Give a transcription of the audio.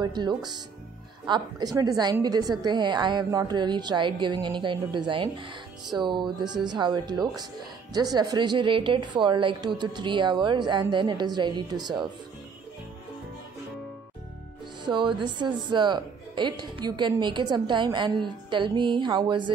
It looks. आप इसमें design भी दे सकते हैं। I have not really tried giving any kind of design. So this is how it looks. Just refrigerate it for like 2 to 3 hours and then it is ready to serve. So this is it. You can make it sometime and tell me how was it.